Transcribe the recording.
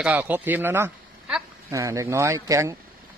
ก็ครบทีมแล้วเนาะ ครับ เด็กน้อยแก๊ง